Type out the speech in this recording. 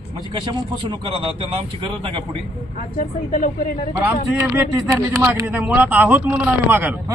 म्हणजे कशामुळे फसवणूक करा त्यांना? आमची गरज नाही का पुढे? आचारसंहिता लवकर येणार आहे. पण आमची वेठीस धरण्याची मागणी नाही, मुळात आहोत म्हणून आम्ही मागायलो.